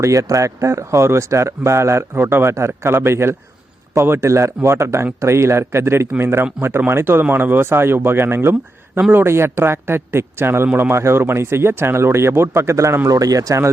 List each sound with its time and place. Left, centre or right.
0.0 s speech: right
13.1 s speech: right